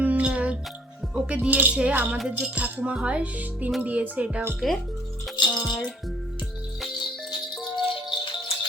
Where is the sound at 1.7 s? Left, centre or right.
Centre.